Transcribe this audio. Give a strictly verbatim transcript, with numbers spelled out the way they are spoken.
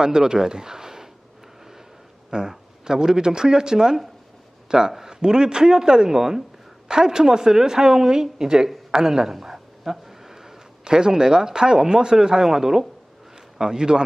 만들어줘야 돼. 어. 자, 무릎이 좀 풀렸지만, 자, 무릎이 풀렸다는 건 타입 투 muscle을 사용이 이제 안 한다는 거야. 어? 계속 내가 타입 원 muscle을 사용하도록 어, 유도하면.